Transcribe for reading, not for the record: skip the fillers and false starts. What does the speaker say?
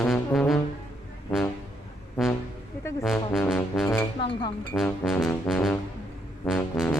Oo. Ito gusto ko. Manghang.